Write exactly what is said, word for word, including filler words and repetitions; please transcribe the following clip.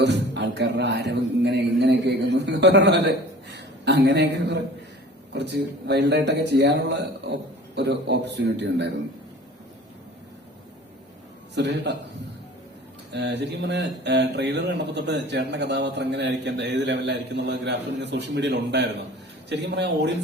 ആൾക്കാരുടെ ആരവം ഇങ്ങനെ ഇങ്ങനെ കേൾക്കുന്നു എന്ന് പറയണ പോലെ അങ്ങനെയൊക്കെ കുറെ- കുറച്ച് വൈൽഡായിട്ടൊക്കെ ചെയ്യാനുള്ള ഒ- ഒരു ഓപ്പർച്യൂണിറ്റി ഉണ്ടായിരുന്നു. സുരേഷേട്ടാ, ഏഹ് ശരിക്കും പറഞ്ഞാൽ ട്രെയിലർ കണ്ടപ്പോ തൊട്ട് ചേട്ടന്റെ കഥാപാത്രം എങ്ങനെ ആയിരിക്കും, ഏത് ലെവലിലായിരിക്കും എന്നുള്ള ഗ്രാഫ് ഇങ്ങനെ സോഷ്യൽ മീഡിയയിൽ ഉണ്ടായിരുന്നു. ശരിക്കും പറഞ്ഞാൽ ഓഡിയൻസ്.